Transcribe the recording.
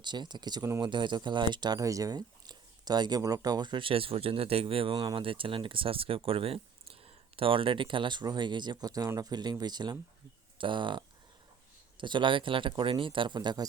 তো কিছুক্ষণের মধ্যে হয়তো খেলা স্টার্ট হয়ে যাবে। তো আজকে ব্লগটা অবশ্যই শেষ পর্যন্ত দেখবে এবং আমাদের চ্যানেলটাকে সাবস্ক্রাইব করবে। তো অলরেডি খেলা শুরু হয়ে গিয়েছে। প্রথমে আমরা ফিল্ডিং পেয়েছিলাম। তো চলো আগে খেলাটা করে নিই, তারপর দেখা।